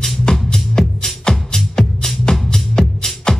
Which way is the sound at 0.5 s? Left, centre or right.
Left.